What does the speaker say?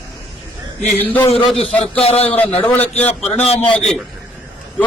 ಈ ಹಿಂದೂ ವಿರೋಧಿ ಸರ್ಕಾರ ಇವರ ನಡವಳಿಕೆಯ ಪರಿಣಾಮವಾಗಿ.